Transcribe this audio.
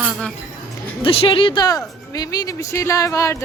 Dışarıda eminim bir şeyler vardır.